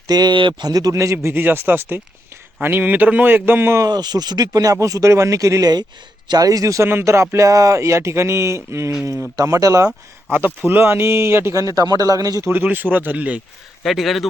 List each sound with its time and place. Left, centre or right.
0.1 s a man's voice: right
1.1 s a man's voice: right
3.8 s speech: right
6.3 s speech: right
7.0 s speech: right
9.3 s speech: right
10.7 s speech: right
11.5 s speech: right
12.5 s speech: right
13.8 s speech: centre